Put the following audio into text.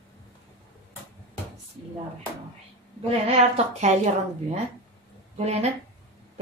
Bismillahirrahmanirrahim. Gulêne artık kelî rind bûye. Gulêne.